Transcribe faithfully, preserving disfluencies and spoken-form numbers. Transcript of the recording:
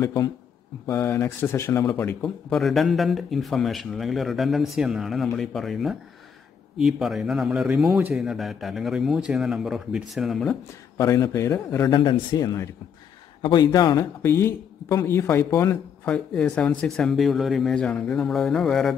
ഇപ്പം next session നമ്മൾ പഠിക്കും. അപ്പോൾ റിഡൻഡൻറ്റ് ഇൻഫർമേഷൻ അല്ലെങ്കിൽ റിഡൻഡൻസി എന്നാണ് നമ്മൾ ഈ പറയുന്ന ഈ പറയുന്ന നമ്മൾ റിമൂവ് ചെയ്യുന്ന ഡാറ്റ അല്ലെങ്കിൽ റിമൂവ് ചെയ്യുന്ന നമ്പർ ഓഫ് ബിറ്റ്സിന് നമ്മൾ പറയുന്ന പേര് റിഡൻഡൻസി എന്നായിരിക്കും. അപ്പോൾ ഇതാണ്. അപ്പോൾ ഈ ഇപ്പം ഈ five point five seven six M B ഉള്ള ഒരു ഇമേജ് ആണെങ്കിൽ നമ്മളതിനെ വേറെ.